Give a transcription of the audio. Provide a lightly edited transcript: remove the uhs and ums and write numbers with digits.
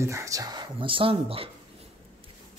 자, 我们上吧。